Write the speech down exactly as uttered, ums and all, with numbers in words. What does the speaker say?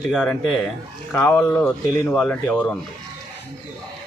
Guarantee కావల్లో తెలియని వాళ్ళంటే ఎవరు ఉండరు.